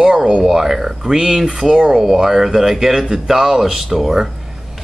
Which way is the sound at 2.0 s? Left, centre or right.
Centre.